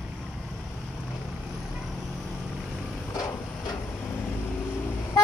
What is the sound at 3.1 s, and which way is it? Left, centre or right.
Vehicle, left.